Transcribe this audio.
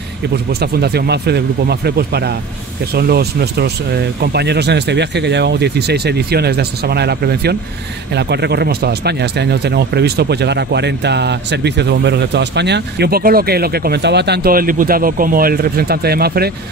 Y por supuesto a Fundación Mapfre, del Grupo Mapfre, pues para que son nuestros compañeros en este viaje, que ya llevamos 16 ediciones de esta Semana de la Prevención, en la cual recorremos toda España. Este año tenemos previsto pues llegar a 40 servicios de bomberos de toda España. Y un poco lo que comentaba tanto el diputado como el representante de Mapfre,